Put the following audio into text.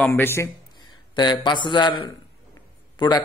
কম বেশি। তাই 5000 প্রোডাক্ট।